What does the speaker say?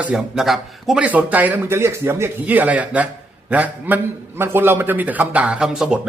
เสียมนะครับกูไม่ได้สนใจนะมึงจะเรียกเสียมเรียกหีอะไรอะนะมันคนเรามันจะมีแต่คำด่าคำสบถ